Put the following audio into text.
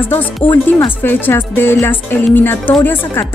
Las dos últimas fechas de las eliminatorias a Qatar.